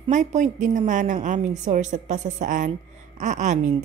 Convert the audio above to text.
May point din naman ang aming source at pasasaan aamin.